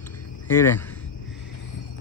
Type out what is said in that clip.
Miren.